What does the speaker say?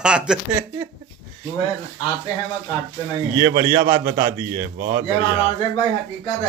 बात है। चूहे आते हैं वह काटते नहीं। ये बढ़िया बात बता दी है, बहुत बढ़िया। राजेश भाई हकीकत है।